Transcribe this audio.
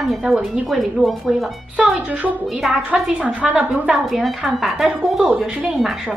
也在我的衣柜里落灰了。虽然我一直说鼓励大家穿自己想穿的，不用在乎别人的看法，但是工作我觉得是另一码事儿。